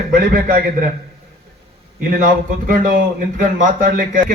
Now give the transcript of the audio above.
ಬೆಳಿಬೇಕಾಗಿದ್ರೆ ಇಲ್ಲಿ ನಾವು ಕುತ್ಕೊಂಡು ನಿಂತ್ಕೊಂಡು ಮಾತಾಡ್ಲಿಕ್ಕೆ.